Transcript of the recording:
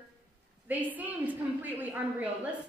They seemed completely unrealistic.